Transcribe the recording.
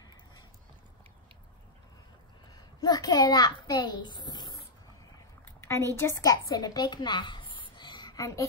Look at that face. And he just gets in a big mess. And if